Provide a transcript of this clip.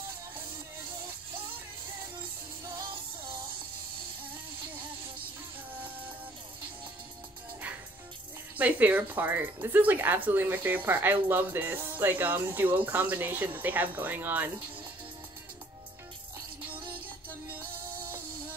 My favorite part. This is like absolutely my favorite part. I love this like duo combination that they have going on.